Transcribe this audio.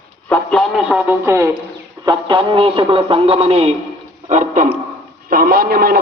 సత్యాన్ని శోధించే సత్యాన్వేషకుల సంఘమని అర్థం. సామాన్యమైన.